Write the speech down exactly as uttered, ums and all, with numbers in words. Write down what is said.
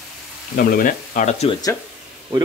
നമ്മളിവനെ അടച്ചു വെച്ച് ഒരു